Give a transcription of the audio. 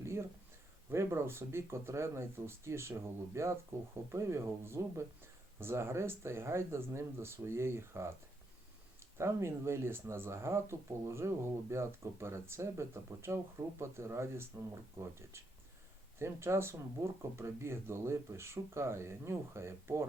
Лір, вибрав собі котре найтовстіше голуб'ятко, вхопив його в зуби, загриз та й гайда з ним до своєї хати. Там він виліз на загату, положив голуб'ятко перед себе та почав хрупати, радісно муркотячи. Тим часом Бурко прибіг до липи, шукає, нюхає,